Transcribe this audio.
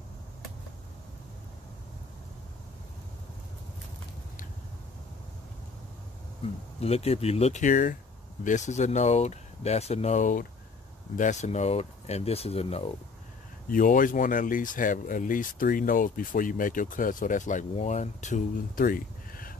Look, if you look here, this is a node, that's a node, that's a node, and this is a node. You always want to at least have at least 3 nodes before you make your cut. So that's like 1, 2, and 3.